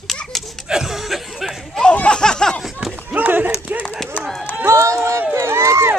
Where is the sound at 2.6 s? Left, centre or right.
Centre.